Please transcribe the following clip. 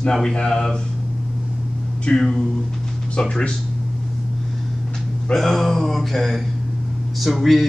Now we have two subtrees. Right? Oh, okay. So we